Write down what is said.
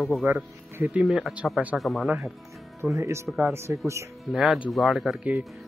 को अगर खेती में अच्छा पैसा कमाना है तो उन्हें इस प्रकार से कुछ नया जुगाड़ करके।